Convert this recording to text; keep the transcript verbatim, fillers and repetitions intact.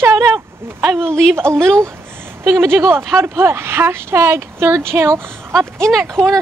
Shout out, I will leave a little thingamajiggle of how to put hashtag third channel up in that corner.